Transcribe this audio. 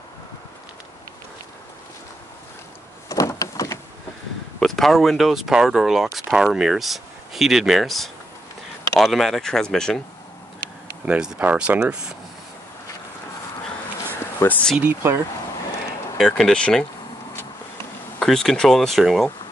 With power windows, power door locks, power mirrors, heated mirrors, automatic transmission, and there's the power sunroof. With CD player, air conditioning, cruise control on the steering wheel.